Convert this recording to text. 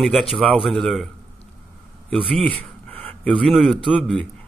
Negativar o vendedor. Eu vi no YouTube.